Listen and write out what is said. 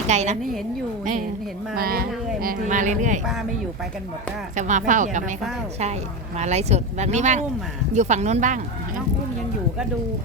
ไกลนะ เห็นอยู่ เออ เห็นมาเรื่อยๆ เออ บางที มาเรื่อยๆ ป้าไม่อยู่ไปกันหมดก็ จะมาเฝ้ากับแม่ เฝ้า ใช่ มาไลฟ์สดบางนี้บ้าง น้องอุ้มอ่ะ อยู่ฝั่งนู้นบ้าง น้องอุ้มยังอยู่ก็ดู